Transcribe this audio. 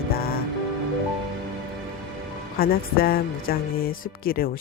관악산 무장애 숲길에.